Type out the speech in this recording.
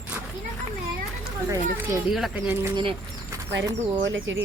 എന്റെ ചെടികളൊക്കെ ഞാൻ ഇങ്ങനെ വരമ്പ് പോലെ ചെടി.